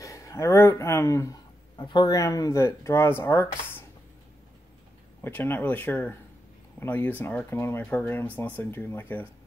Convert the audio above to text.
I wrote a program that draws arcs, which I'm not really sure when I'll use an arc in one of my programs unless I'm doing like a